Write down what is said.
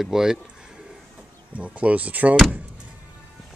White. And I'll close the trunk.